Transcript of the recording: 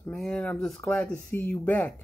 Man, I'm just glad to see you back.